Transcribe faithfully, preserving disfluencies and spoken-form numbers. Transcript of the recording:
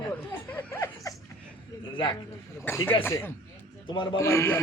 যাক, ঠিক আছে, তোমার বাবা।